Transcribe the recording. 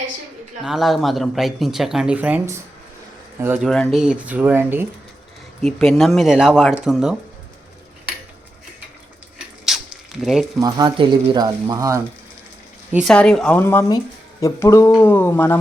నాలాగా మాత్రం ప్రయత్నించకండి ఫ్రెండ్స్. ఇగో చూడండి, ఇది చూడండి, ఈ పెన్నం మీద ఎలా వాడుతుందో. గ్రేట్, మహా తెలివిరాలు మహా. ఈసారి అవును మమ్మీ, ఎప్పుడూ మనం.